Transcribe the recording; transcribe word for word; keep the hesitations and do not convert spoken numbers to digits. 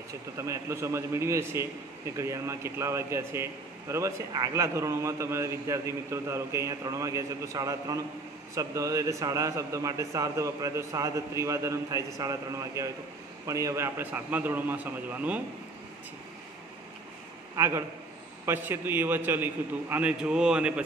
છે. તો તમે એટલું સમજ મેળવી હશે કે ઘડિયાળમાં કેટલા વાગ્યા છે, બરાબર છે. આગલા ધોરણોમાં તમારા વિદ્યાર્થી મિત્રો, ધારો કે અહીંયા ત્રણ વાગ્યા છે તો સાડા ત્રણ શબ્દ, એટલે સાડા શબ્દ માટે સાર્ધ વપરાય તો સાર્ધ ત્રિવાદનમ થાય છે સાડા ત્રણ વાગ્યા હોય તો. પણ એ હવે આપણે સાતમા ધોરણમાં સમજવાનું છે. આગળ પશ્યતુ એવ ચ લખ્યું હતું અને જુઓ અને પછી.